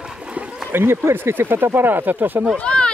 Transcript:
Не пырскайте фотоаппарат, а то что оно.